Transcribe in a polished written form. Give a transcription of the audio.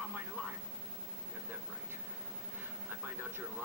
On my life. You got that right. I find out you're